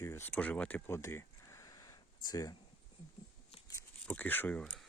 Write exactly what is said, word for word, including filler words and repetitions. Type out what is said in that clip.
Споживати плоди. Це поки що.